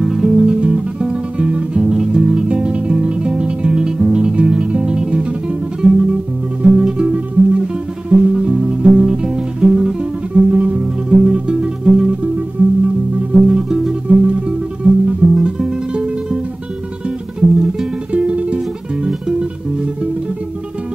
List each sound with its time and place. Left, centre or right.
0.0 s music: centre
0.5 s music: right
10.5 s music: right
10.8 s music: centre
12.6 s music: right
13.3 s music: centre
14.0 s music: right
17.4 s music: centre
18.1 s music: right